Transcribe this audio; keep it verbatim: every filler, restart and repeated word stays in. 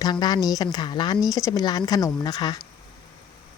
ทางด้านนี้กันค่ะ ร้านนี้ก็จะเป็นร้านขนมนะคะ